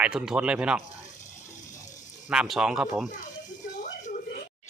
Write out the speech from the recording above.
ทนๆเลยพี่น้อง น้ำสองครับผม